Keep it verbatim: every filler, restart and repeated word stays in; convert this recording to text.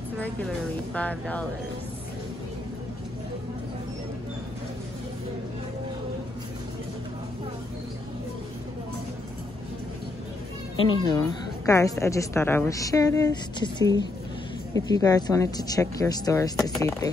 It's regularly five dollars. Anywho, guys, I just thought I would share this to see if you guys wanted to check your stores to see if they